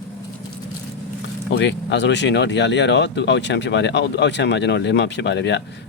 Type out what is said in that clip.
Okay အဲဆိုလို့ရှိရင်တော့ဒီဟာလေးကတော့သူ့အောက်ခြမ်းဖြစ်ပါတယ်။အောက်ခြမ်းမှာကျွန်တော်လဲမှာဖြစ်ပါတယ်ဗျ။